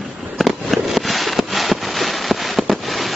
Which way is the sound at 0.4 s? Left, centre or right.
Centre.